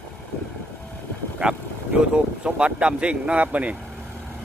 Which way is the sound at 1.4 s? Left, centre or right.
Right.